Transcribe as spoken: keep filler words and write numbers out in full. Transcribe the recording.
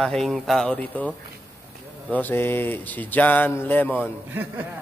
Ahing tao dito. No, si si John Lemon.